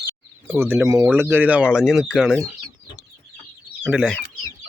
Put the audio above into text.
ഇതിന്റെ മുകളിൽ കയറി ഇതാ വളഞ്ഞ് നിൽക്കുകയാണ്, കണ്ടില്ലേ?